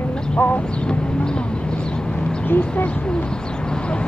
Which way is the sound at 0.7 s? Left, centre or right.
Centre.